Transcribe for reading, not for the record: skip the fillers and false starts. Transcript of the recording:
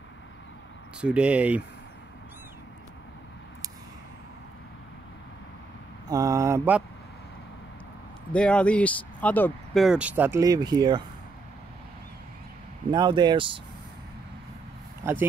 Today. But there are these other birds that live here. Now there's, I think,